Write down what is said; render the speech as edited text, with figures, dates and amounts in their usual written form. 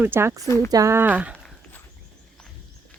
รู้จักชื่อจ้า